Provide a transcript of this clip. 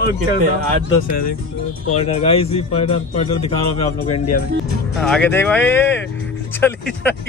कितने 8-10 है। Foreigner guys, foreigner दिखा रहा हूँ मैं आप लोगों को इंडिया में। आगे देख भाई, चली जाएगी।